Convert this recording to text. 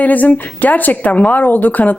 Materyalizm gerçekten var olduğu kanıt.